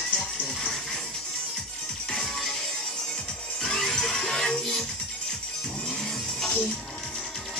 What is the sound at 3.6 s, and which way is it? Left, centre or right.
Music, centre.